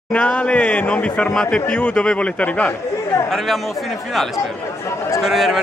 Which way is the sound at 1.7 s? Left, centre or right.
Left.